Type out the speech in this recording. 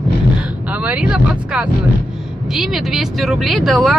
А Марина подсказывает. Диме 200 рублей дала.